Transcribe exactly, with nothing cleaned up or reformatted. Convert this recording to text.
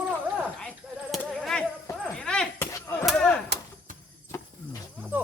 ไปเลยไปเลย